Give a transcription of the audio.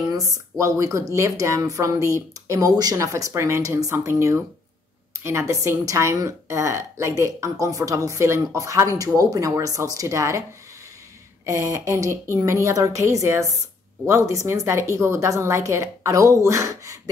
Well, we could live them from the emotion of experimenting something new, and at the same time, like the uncomfortable feeling of having to open ourselves to that. And in many other cases, well, this means that ego doesn't like it at all.